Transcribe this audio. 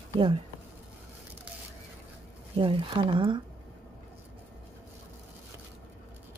열, 11.